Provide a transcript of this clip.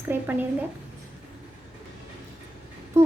Subscribe பண்ணிடுங்க. பூ.